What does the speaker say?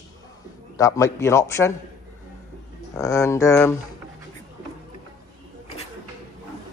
That might be an option. And